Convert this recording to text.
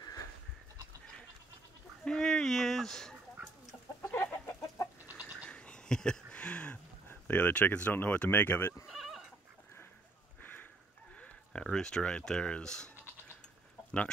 There he is. The other chickens don't know what to make of it. That rooster right there is not